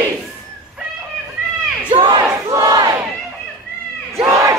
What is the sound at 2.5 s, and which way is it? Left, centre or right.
Battle cry, right.